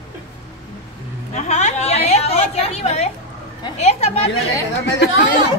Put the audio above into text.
Ajá, y a esta de aquí arriba, ¿ves? Esta papi. No.